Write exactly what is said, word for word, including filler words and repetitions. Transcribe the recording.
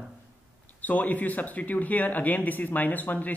So if you substitute here, again this is minus one raised.